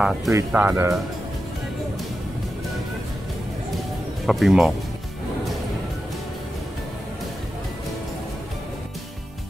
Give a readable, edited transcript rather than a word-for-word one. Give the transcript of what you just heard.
最大的 shopping mall。